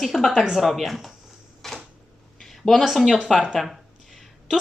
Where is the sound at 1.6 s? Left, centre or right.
Centre.